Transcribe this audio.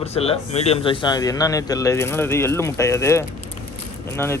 பெருசு இல்லை, medium size தான். இது என்னன்னே தெரியல. இது என்னடா இது, எள்ளு முட்டை அது என்னன்னே.